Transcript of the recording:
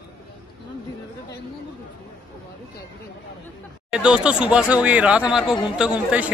दोस्तों सुबह से हो गई रात हमारे को घूमते घूमते।